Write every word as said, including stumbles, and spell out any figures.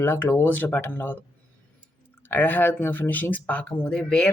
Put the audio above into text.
ஃபுல்லாக க்ளோஸ்டு பேட்டர்னில் வரும். அழகாக இருக்குங்க ஃபினிஷிங்ஸ் பார்க்கும் போதே. வேர்.